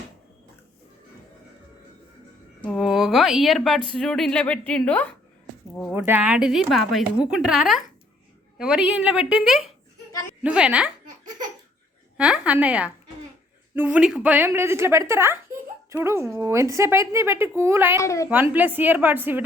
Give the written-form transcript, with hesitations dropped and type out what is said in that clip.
ఓగో ear buds చూడు ఇంట్లో పెట్టిండు. ఓ డాడీది బాబాయ్ ఇది ఊకుంటారా? ఎవరు ఇంట్లో పెట్టింది? నువ్వేనా? అన్నయ్య నువ్వు, నీకు భయం లేదు ఇట్లా పెడతారా? చూడు ఎంతసేపు అవుతుంది పెట్టి కూల్ అయిన. 1+ ఇయర్ బడ్స్ ఇవి.